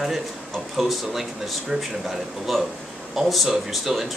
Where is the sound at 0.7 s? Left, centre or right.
Centre.